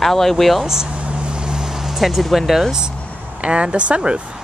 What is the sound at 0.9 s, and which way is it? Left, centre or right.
Vehicle, right.